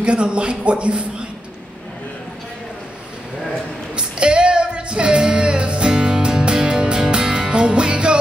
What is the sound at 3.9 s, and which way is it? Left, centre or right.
Music, right.